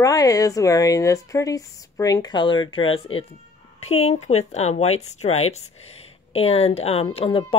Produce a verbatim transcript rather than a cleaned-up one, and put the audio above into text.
Mariah is wearing this pretty spring colored dress. It's pink with um, white stripes, and um, on the